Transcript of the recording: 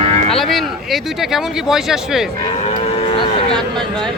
আলামিন, এই দুইটা কেমন কি বয়স আসবে? 7 থেকে 8 মাস ভাই।